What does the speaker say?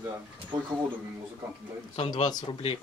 Да. Только воду музыкантам дай. Там 20 рублей.